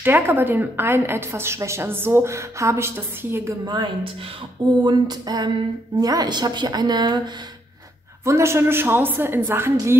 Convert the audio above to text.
Stärker, bei dem einen etwas schwächer. So habe ich das hier gemeint. Und ja, ich habe hier eine wunderschöne Chance in Sachen Liebe.